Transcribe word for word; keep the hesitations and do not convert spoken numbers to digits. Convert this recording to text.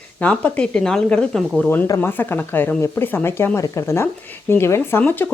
நாற்பத்தி எட்டு நாளுங்கிறது நமக்கு ஒரு ஒன்றரை மாதம் கணக்காயிரும். எப்படி சமைக்காமல் இருக்கிறதுனா, நீங்கள் வேணால் சமைச்சு.